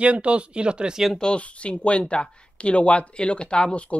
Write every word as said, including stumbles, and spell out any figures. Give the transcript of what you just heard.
Y los trescientos cincuenta kilowatts es lo que estábamos.